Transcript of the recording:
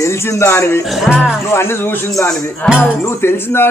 తెలిసిన దానివి, నువ్వు అన్ని చూసిన దానివి, నువ్వు తెలిసిన.